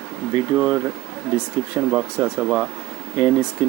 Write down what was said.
ভিডিওর ডিসক্রিপশন বক্সে অথবা এন স্ক্রিন।